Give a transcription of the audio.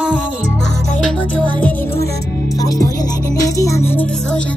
My heart, but you already know that. Fight for you like the Navy, I'm a soldier.